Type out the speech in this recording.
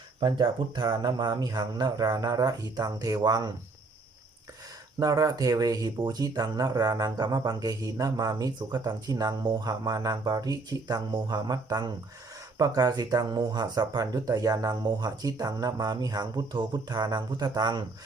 Pañca buddhā namāmihaṃ. Narānarahitaṃ devaṃ naradevehi pūjitaṃ narānaṃ kāmapaṅkehi namāmi sugataṃ jinaṃ mohamānaṃ parijitaṃ mohamattaṃ pakāsitaṃ mohasabbaññutañāṇaṃ mohajitaṃ namāmihaṃ. Buddho buddhānaṃ buddhataṃ.